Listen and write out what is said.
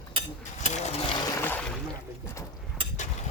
เพราะว่ามองมันสวยมากเลย